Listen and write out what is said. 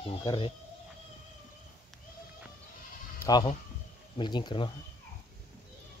कर रहे का हो मिल्किंग करना है।